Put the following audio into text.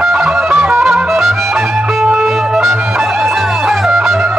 (no speech)